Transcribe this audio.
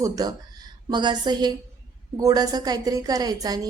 होतं. मग असं हे गोड असं काहीतरी करायचं आणि.